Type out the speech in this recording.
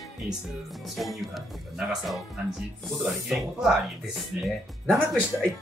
ペニスの挿入感というか長さを感じることができないことはありえますね。長くしたい。